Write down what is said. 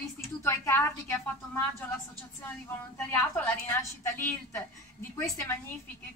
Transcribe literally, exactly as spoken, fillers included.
L'Istituto Aicardi che ha fatto omaggio all'associazione di volontariato, alla rinascita L I L T di queste magnifiche